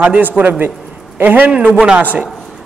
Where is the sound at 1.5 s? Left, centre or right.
Right.